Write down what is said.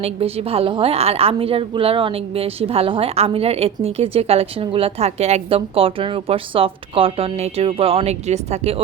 অনেক বেশি ভালো হয়, আর আমিরারগুলারও অনেক বেশি ভালো হয়। আমিরার এথনিকের যে কালেকশনগুলো থাকে একদম কটনের উপর, সফট কটন নেটের উপর অনেক ড্রেস থাকে।